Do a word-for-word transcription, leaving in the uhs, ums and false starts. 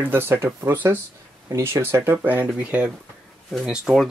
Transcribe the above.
The setup process, initial setup, and we have installed.